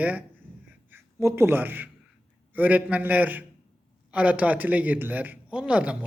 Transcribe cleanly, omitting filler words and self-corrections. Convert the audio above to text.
Mutlular. Öğretmenler ara tatile girdiler. Onlar da mutlu.